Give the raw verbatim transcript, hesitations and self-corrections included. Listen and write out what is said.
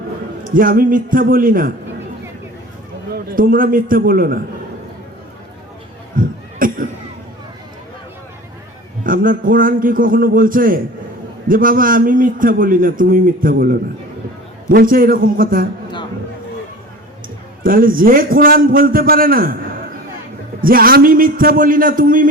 যে আমি মিথ্যা বলি না, তোমরা মিথ্যা বলো না। আপনার কোরআন কি কখনো বলছে যে বাবা আমি মিথ্যা বলি না, তুমি মিথ্যা বলো না? বলছে এরকম কথা? তাহলে যে কোরআন বলতে পারে না যে আমি মিথ্যা বলি না, তুমি।